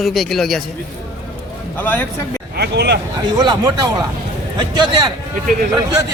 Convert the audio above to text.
રૂપિયા કિલો ગયા છે. ઓલા મોટા ઓલા 78. 78.